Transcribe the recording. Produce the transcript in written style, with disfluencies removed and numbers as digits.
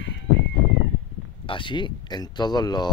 Así en todos los